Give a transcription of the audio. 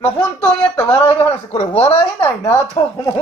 まあ、本当にやったら笑える話、これ笑えないなと思う。